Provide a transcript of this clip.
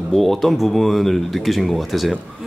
뭐 어떤 부분을 느끼신 것 같으세요?